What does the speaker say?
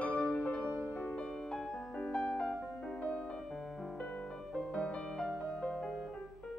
(no speech)